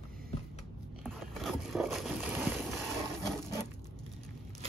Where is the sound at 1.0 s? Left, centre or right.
Centre.